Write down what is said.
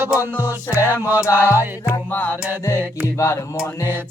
বন্ধু শ্যামরায়, তোমার দেখিবার মনে।